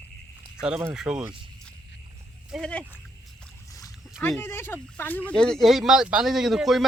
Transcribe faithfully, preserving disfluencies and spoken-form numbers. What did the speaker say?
চারপাশে সবুজ। এই পানিতে কিন্তু কই।